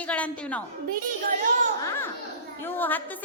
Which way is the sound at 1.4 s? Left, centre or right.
Right.